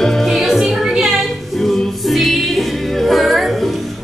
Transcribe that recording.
Okay, you'll see her again. You'll see her.